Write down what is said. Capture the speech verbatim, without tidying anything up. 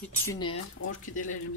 İçine orkidelerimizi.